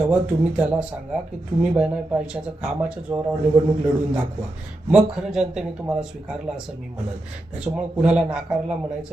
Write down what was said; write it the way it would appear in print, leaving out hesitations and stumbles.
तेव्हा तुम्ही त्याला सांगा की तुम्ही बिना पैशाचं कामाच्या जोरावर निवडणूक लढवून दाखवा, मग खरं जनतेने तुम्हाला स्वीकारलं असं मी म्हणत. त्याच्यामुळे कुणाला नाकारला म्हणायचं.